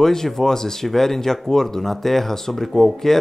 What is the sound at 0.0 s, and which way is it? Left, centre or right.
Speech, centre.